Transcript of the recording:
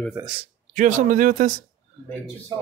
With this? Do you have something to do with this? Maybe.